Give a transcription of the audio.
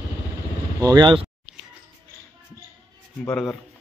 हो गया बर्गर।